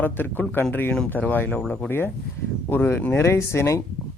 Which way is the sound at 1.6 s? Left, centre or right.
Centre.